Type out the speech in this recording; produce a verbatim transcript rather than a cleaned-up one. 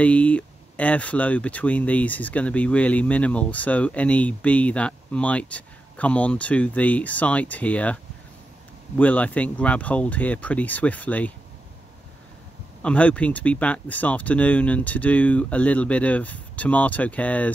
The airflow between these is going to be really minimal, so any bee that might come onto the site here will, I think, grab hold here pretty swiftly. I'm hoping to be back this afternoon and to do a little bit of tomato care.